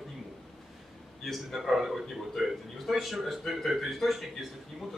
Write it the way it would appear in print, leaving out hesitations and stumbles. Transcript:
К нему. Если направлено от него, то это неустойчиво, то это источник, если к нему, то